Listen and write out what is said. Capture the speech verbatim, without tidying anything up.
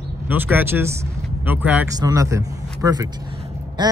No scratches, no cracks, no nothing. Perfect.